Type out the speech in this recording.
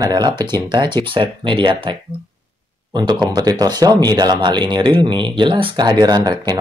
Adalah pecinta chipset MediaTek. Untuk kompetitor Xiaomi dalam hal ini Realme, jelas kehadiran Redmi.